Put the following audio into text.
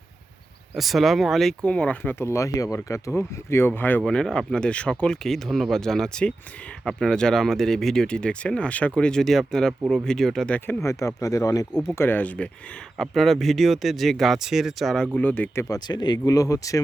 আসসালামু আলাইকুম রহমতুল্লাহি আবরকাতুহ। প্রিয় ভাই বোনেরা, আপনাদের সকলকেই ধন্যবাদ জানাচ্ছি। আপনারা যারা আমাদের এই ভিডিওটি দেখছেন, আশা করি যদি আপনারা পুরো ভিডিওটা দেখেন হয়তো আপনাদের অনেক উপকারে আসবে। আপনারা ভিডিওতে যে গাছের চারাগুলো দেখতে পাচ্ছেন, এগুলো হচ্ছে